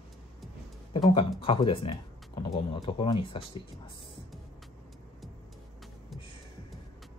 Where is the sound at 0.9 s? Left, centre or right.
Centre.